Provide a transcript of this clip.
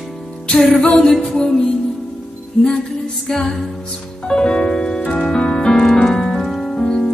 Czerwony płomień nagle zgasł.